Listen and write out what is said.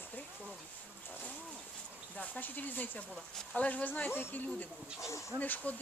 Три чоловіка. Да, значить, різниця була. Але ж ви знаєте, які люди були. Вони ж ходили.